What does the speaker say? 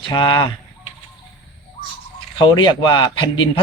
ชา เขาเรียกว่าแผ่นดินพระ